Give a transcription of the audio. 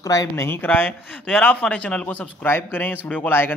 Subscribe नहीं कराए तो यार आप हमारे चैनल को सब्सक्राइब करें, इस वीडियो को लाइक।